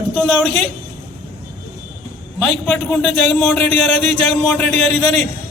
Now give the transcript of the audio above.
పడుతుంది ఆవిడకి. మైక్ పట్టుకుంటే జగన్మోహన్ రెడ్డి గారు అది, జగన్మోహన్ రెడ్డి గారు ఇదని.